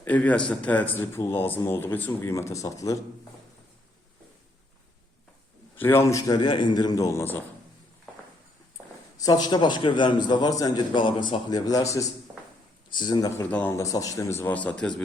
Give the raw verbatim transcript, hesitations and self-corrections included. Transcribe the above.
Ev yiyəsinə təcili pul lazım olduğu üçün bu qiymətə satılır. Real müştəriyə endirim də olunacaq. Satışda başqa evlərimiz də var. Zəng edib əlaqə saxlaya bilərsiniz. Sizin də Xırdalanda satışda eviniz varsa tez bir